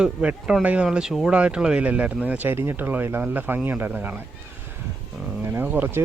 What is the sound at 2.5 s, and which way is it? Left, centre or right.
Speech, right.